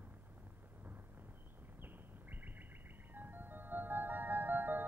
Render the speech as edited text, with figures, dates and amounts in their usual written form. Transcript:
(no speech)